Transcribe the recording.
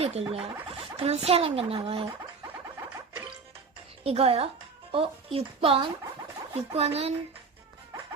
눌러요. 그럼 새로운 게 나와요. 이거요. 6번. 6번은.